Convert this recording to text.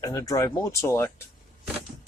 And the drive mode select.